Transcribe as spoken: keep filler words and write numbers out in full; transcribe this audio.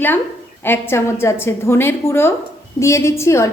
দিলাম এক চামচ যাচ্ছে ধনের গুঁড়ো, দিয়ে দিচ্ছি অল্প।